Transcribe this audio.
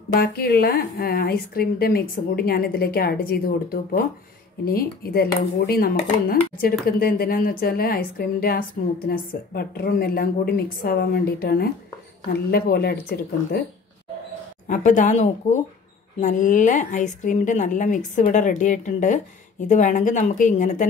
ബാക്കിയുള്ള ഐസ്ക്രീമിന്റെ മിക്സും കൂടി ഞാനിതിലേക്ക് ആഡ് ചെയ്ത് കൊടുത്തു. ഇപ്പോൾ ഇനി ഇതെല്ലാം കൂടി നമുക്കൊന്ന് അടിച്ചെടുക്കുന്നത് എന്തിനാന്ന് വെച്ചാൽ ഐസ്ക്രീമിന്റെ ആ സ്മൂത്ത്നെസ് ബട്ടറും എല്ലാം കൂടി മിക്സ് ആവാൻ വേണ്ടിയിട്ടാണ് നല്ല പോലെ അടിച്ചെടുക്കുന്നത്. അപ്പോൾ ഇതാ നോക്കൂ, നല്ല ഐസ്ക്രീമിന്റെ നല്ല മിക്സ് ഇവിടെ റെഡി ആയിട്ടുണ്ട്. ഇത് വേണമെങ്കിൽ നമുക്ക് ഇങ്ങനെ തന്നെ.